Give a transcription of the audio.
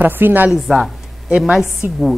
Para finalizar, é mais seguro.